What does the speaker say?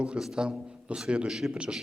Христа до своєї душі, причащав.